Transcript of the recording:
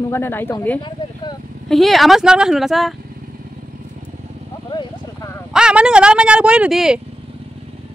Nugane nai tongdi. Hi, ama snarna hwnla sa. Ama nwng narwknai narwk boi rwdi.